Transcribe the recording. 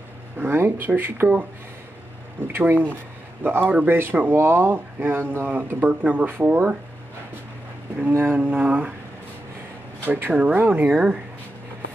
Alright, so it should go between the outer basement wall and the Berk number 4. And then if I turn around here,